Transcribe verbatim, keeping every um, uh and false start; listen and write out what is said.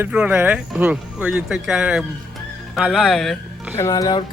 Road आहे. हम्म. व इथं काय नाला आहे, त्या नाल्यावर.